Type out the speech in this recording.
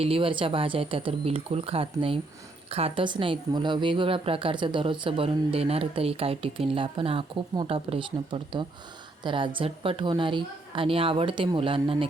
वेलीवरच्या भाज्या आहेत त्या तर बिलकुल खात नाही, खातच नाहीत मुलं. वेगवेगळ्या प्रकारचं दररोजचं बनवून देणार तरी काय टिफिनला, पण हा खूप मोठा प्रश्न पडतो. तर आज झटपट होणारी आणि आवडते मुलांना.